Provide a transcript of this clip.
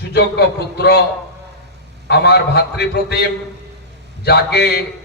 সুযোগ্য পুত্র, আমার ভাতৃপ্রতিম, যাকে